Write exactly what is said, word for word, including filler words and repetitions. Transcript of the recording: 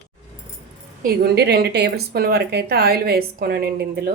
ఈ గుండి రెండు table spoon వరకు అయితే ఆయిల్ వేసుకున్నానండి ఇందులో.